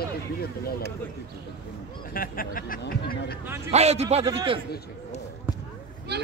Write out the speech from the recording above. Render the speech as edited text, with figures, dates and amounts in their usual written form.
Biletele alea plătite. Hai, Edi, bagă viteză!